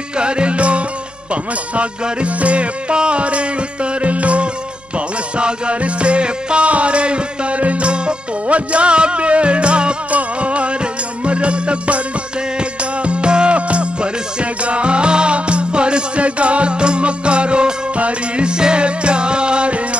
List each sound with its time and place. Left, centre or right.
0.2 s music: right
2.2 s music: right
8.5 s music: right
17.9 s music: right
18.4 s music: right